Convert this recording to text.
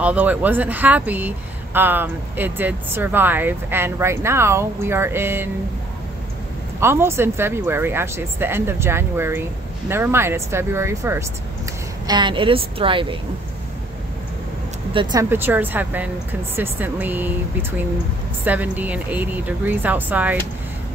Although it wasn't happy, it did survive. And right now we are almost in February. Actually, it's the end of January. Never mind, it's February 1st. And it is thriving. The temperatures have been consistently between 70 and 80 degrees outside.